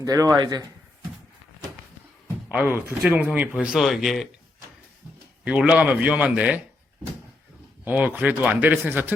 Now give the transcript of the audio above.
내려와 이제. 아유, 둘째 동생이 벌써 이게 올라가면 위험한데. 그래도 안데르센에서.